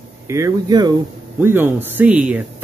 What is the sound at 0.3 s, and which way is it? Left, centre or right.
Speech, centre.